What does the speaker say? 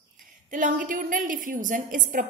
The longitudinal diffusion is